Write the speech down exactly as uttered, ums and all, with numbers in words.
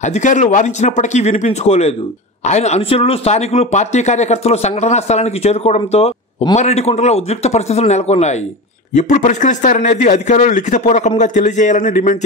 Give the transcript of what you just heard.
అధికారులు వారించినప్పటికీ వినిపించుకోలేదు. ఆయన అనుచరులు, స్థానికులు, పార్టీ కార్యకర్తలు సంఘటనా స్థలానికి చేరుకోవడంతో ఉమ్మారెడ్డికుంటలో ఉద్రిక్త పరిస్థితులు నెలకొన్నాయి. ఎప్పుడు పరిష్కరిస్తారనేది అధికారులు లిఖితపూర్వకంగా తెలియజేయాలని డిమాండ్.